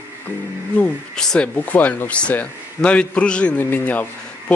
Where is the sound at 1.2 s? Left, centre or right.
Centre.